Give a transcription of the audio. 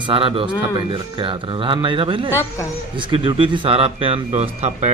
सारा व्यवस्था पहले रखे हाथ रहन नहीं था पहले। तब का? जिसकी ड्यूटी थी सारा पेन व्यवस्था।